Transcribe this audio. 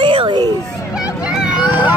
Wheelies!